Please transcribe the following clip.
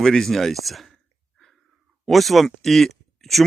Вирізняється. Ось вам і чому.